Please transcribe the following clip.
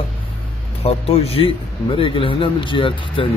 تحطو يجي مريقل هنا من الجهة التحتانيه.